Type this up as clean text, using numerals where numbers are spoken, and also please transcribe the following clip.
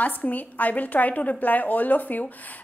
Ask me, I will try to reply all of you.